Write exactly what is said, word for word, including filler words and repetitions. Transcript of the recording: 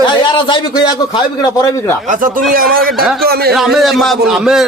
এরা যাইবি কই, একো খাইবি কিনা, পড়াইবি কিনা? আচ্ছা, তুমি আমাকে ডাকতো, আমি আমি আমি।